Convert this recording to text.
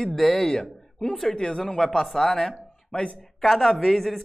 Ideia. Com certeza não vai passar, né? Mas cada vez eles